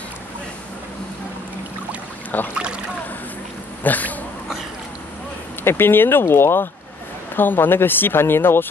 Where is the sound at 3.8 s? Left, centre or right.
Left.